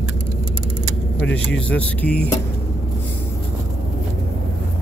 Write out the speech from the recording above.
I just use this key.